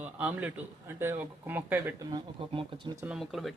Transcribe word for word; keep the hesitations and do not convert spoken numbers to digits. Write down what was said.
Omelette అంటే ఒక్కొక్క మొక్క పెట్టున్నా, ఒక్కొక్క మొక్క చిన్న చిన్న ముక్కలు పెట్టి.